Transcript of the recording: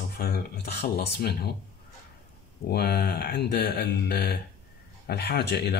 سوف نتخلص منه، وعند الحاجة إلى.